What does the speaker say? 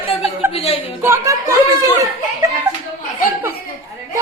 Biscuit ভিজাইনি। ক cup coffee?